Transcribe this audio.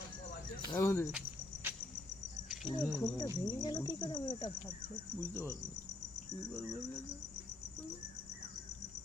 ঘুমটা ভেঙে গেল কি করে, আমি ওটা ভাবছি। বুঝতে পারলাম কি করে ভেঙে গেছে।